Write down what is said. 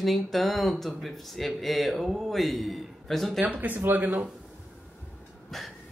Nem tanto. Oi. Faz um tempo que esse vlog não...